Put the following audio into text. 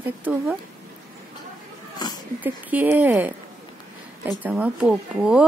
দেখ তো বাবা, এটা কে? এটা আমার পোপো।